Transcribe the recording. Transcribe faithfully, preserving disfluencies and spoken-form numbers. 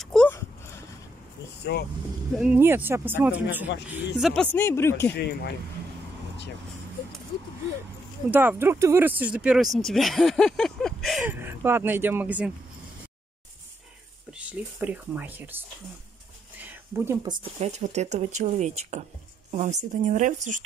И все. Нет, сейчас посмотрим. Запасные брюки. Большие, маленькие. Зачем? Да, вдруг ты вырастешь до первого сентября. Ладно, идем в магазин. Пришли в парикмахерскую. Будем подстригать вот этого человечка. Вам всегда не нравится, что